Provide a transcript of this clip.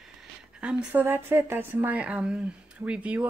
So that's it. That's my review.